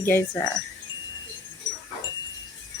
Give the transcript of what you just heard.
Guys, ah.